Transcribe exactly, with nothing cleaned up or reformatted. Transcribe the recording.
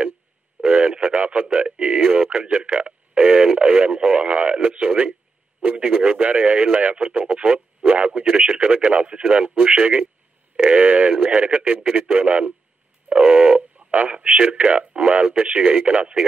Thaqaafadda iyo cultureka ayaa muxuu ahaa la socday. Wafdiga wuxuu gaarayaa ilaa iyo afartan qofood. Waxaa ku jira shirkado ganacsi sidaan kuu sheegay, waxayna ka qayb geli doonaan oo ah shirka maalgashiga iyo ganacsiga.